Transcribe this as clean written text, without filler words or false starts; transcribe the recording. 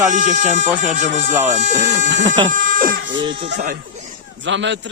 Się chciałem pośmiać, że mu zlałem. I tutaj 2 metry.